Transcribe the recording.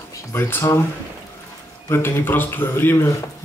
Бойцам в это непростое время.